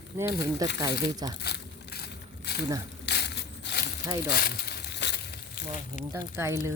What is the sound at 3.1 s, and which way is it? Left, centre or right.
Crushing, left.